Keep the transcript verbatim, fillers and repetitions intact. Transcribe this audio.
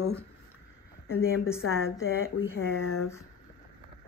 And then beside that, we have